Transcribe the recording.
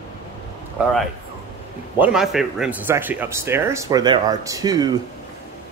All right. One of my favorite rooms is actually upstairs, where there are two